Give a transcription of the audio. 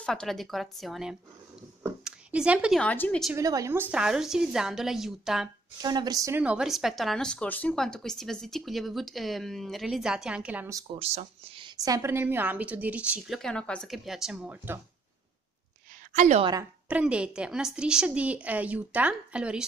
Fatto la decorazione. L'esempio di oggi invece ve lo voglio mostrare utilizzando la juta, che è una versione nuova rispetto all'anno scorso, in quanto questi vasetti qui li avevo realizzati anche l'anno scorso, sempre nel mio ambito di riciclo, che è una cosa che piace molto. Allora, prendete una striscia di juta. Allora io